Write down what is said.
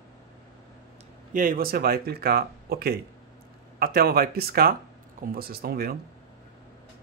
E aí você vai clicar OK. A tela vai piscar, como vocês estão vendo.